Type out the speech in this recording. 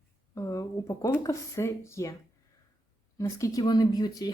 Упаковка все є. Наскільки вони б'ються,